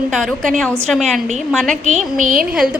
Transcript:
ఉంటారు, కానీ అవసరమే అండి. మనకి మెయిన్ హెల్త్.